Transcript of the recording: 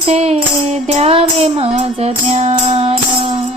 द्यावे मज ज्ञान.